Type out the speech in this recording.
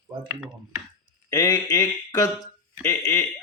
એ એક જ એ.